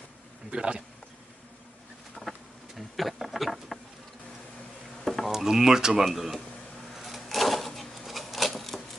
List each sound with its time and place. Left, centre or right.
0.5 s speech: right
2.2 s insect: centre
5.0 s a sound: centre
5.3 s speech: centre
6.1 s speech: centre
6.9 s a sound: centre